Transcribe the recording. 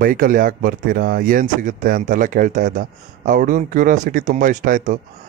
ಬೈಕಲ್ಲಿ ಯಾಕೆ ಬರ್ತೀರಾ, ಏನು ಸಿಗುತ್ತೆ ಅಂತೆಲ್ಲ ಕೇಳ್ತಾ ಇದ್ದ. ಆ ಹುಡುಗನ ಕ್ಯೂರಿಯಾಸಿಟಿ ತುಂಬ ಇಷ್ಟ ಆಯಿತು.